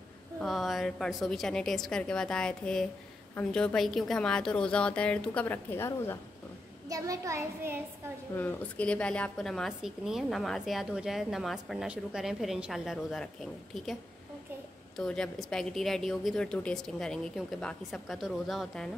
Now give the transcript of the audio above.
और परसों भी चने टेस्ट करके बताए थे हम जो भाई, क्योंकि हमारा तो रोज़ा होता है। तू कब रखेगा रोज़ा? जब मैं 12 इयर्स का हो जाऊँगा। उसके लिए पहले आपको नमाज़ सीखनी है, नमाज़ याद हो जाए, नमाज़ पढ़ना शुरू करें, फिर इंशाल्लाह रोज़ा रखेंगे, ठीक है? ओके। तो जब स्पैगेटी रेडी होगी तो तू टेस्टिंग करेंगे, क्योंकि बाकी सबका तो रोज़ा होता है ना।